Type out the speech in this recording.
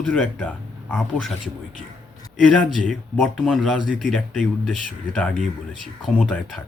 একটা আপোষ আছে বইকি। এ রাজ্যে বর্তমান রাজনীতির একটাই উদ্দেশ্য, যেটা আগেই বলেছি, ক্ষমতায় থাকা।